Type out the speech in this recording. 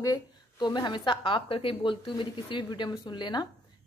तो मैं हमेशा आप करके ही बोलती हूँ, मेरी किसी भी वीडियो में सुन लेना।